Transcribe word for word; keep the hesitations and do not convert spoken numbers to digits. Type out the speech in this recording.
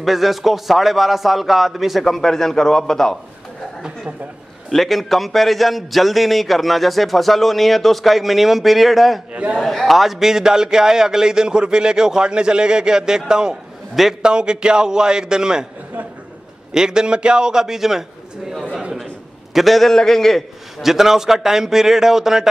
Business को साढ़े बारह साल का आदमी से कंपैरिजन करो, अब बताओ। लेकिन कंपैरिजन जल्दी नहीं करना। जैसे फसल होनी है तो उसका एक मिनिमम पीरियड है। आज बीज डाल के आए, अगले ही दिन खुरपी लेके उखाड़ने चले गए कि देखता हूं देखता हूं कि क्या हुआ एक दिन में। एक दिन में क्या होगा बीज में, कितने दिन लगेंगे? जितना उसका टाइम पीरियड है उतना।